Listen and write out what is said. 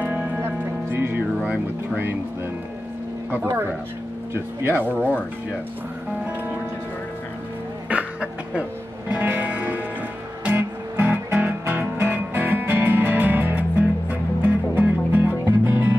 It's easier to rhyme with trains than hovercraft. Orange. Just, yeah, or orange, yes. Orange is hard, apparently.